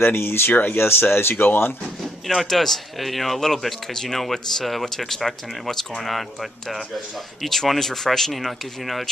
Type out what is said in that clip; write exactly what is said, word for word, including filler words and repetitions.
Any easier, I guess, as you go on? You know, it does, uh, you know, a little bit, because you know what's uh, what to expect and, and what's going on. But uh, each one is refreshing. You know, it gives you another